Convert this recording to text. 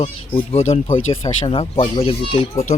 উদ্বোধন হয়েছে fashion hub বজবজের বুকে এই প্রথম।